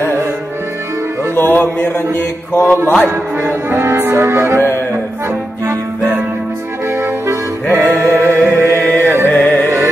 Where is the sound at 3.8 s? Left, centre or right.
Right.